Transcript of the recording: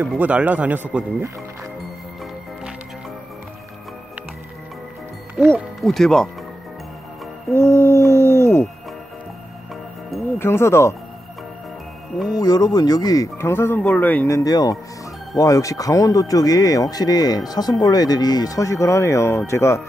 뭐가 날라다녔었거든요. 오! 오, 대박! 오! 오, 경사다. 오, 여러분, 여기 경사슴벌레 있는데요. 와, 역시 강원도 쪽이 확실히 사슴벌레들이 서식을 하네요. 제가